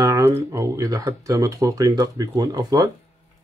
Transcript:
ناعم، أو إذا حتى مدقوقين دق بيكون أفضل.